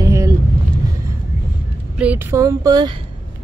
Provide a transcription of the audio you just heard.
हैं प्लेटफॉर्म पर।